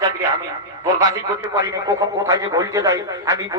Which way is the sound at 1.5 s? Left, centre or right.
Centre.